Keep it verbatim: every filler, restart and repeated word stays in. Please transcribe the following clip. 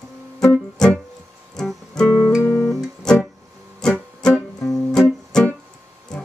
(no speech)